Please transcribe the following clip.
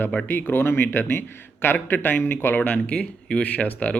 కాబట్టి ఈ క్రోనోమీటర్ని కరెక్ట్ టైంని కొలవడానికి యూజ్ చేస్తారు.